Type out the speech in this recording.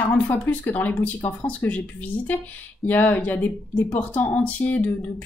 40 fois plus que dans les boutiques en France que j'ai pu visiter. Il y a des portants entiers de